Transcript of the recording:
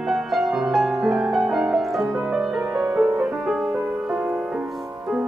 (no speech)